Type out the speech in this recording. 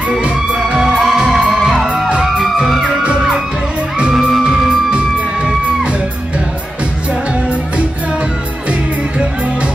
ลี่ยนแปลงที่เธอเป็นคนเล็กๆดูยิ่งใหญ่สำหรับฉันทุกครั้งที่เธอมอง